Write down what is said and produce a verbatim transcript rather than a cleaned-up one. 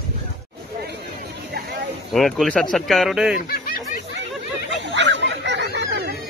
Mga kulisad-sad ka ro din.